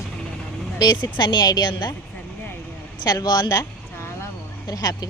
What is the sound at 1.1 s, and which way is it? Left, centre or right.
Speech, left.